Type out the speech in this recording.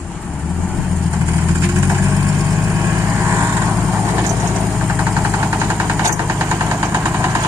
(no speech)